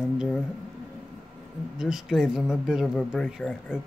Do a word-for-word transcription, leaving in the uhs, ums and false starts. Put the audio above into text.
And uh, this gave them a bit of a break, I hope.